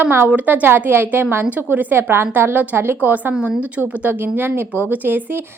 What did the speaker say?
మా ఉడత జాతి అయితే మంచు కురిసే ప్రాంతాల్లో చలి కోసం ముందు చూపుతో గింజల్ని పోగు చేసి.